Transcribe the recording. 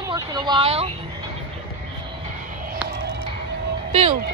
Homework in a while. Boom.